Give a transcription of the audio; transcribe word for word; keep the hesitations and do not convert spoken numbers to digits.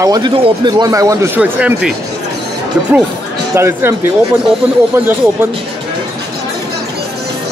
I want you to open it one by one to show it's empty. The proof that it's empty. Open, open, open, just open.